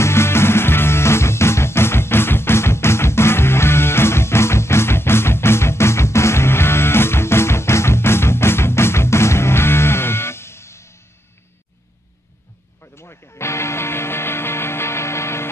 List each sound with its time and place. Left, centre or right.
0.0 s music: left
12.8 s music: left